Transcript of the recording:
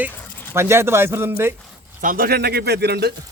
Panchayat vice president സന്തോഷം എന്നൊക്കെ ഇപ്പൊ എത്തിയിട്ടുണ്ട്.